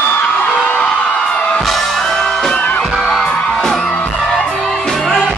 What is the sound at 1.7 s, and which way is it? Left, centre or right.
Music, centre.